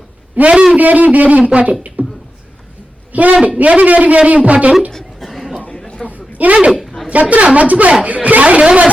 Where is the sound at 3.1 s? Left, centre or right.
Right.